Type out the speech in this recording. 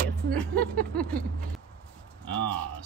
Ah,